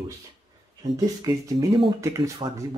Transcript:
So in this case, the minimum thickness for the